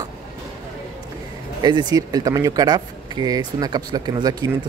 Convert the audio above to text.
Es decir, el tamaño Caraf, que es una cápsula que nos da 500